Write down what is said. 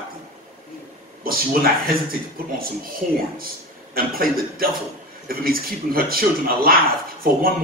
But she will not hesitate to put on some horns and play the devil if it means keeping her children alive for one more.